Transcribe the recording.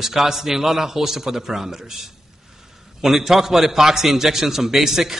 Viscosity, and a lot of host of other parameters. When we talk about epoxy injection, some basic